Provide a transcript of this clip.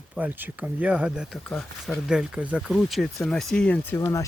Пальчиком ягода така сарделькою закручується на сіянці, вона.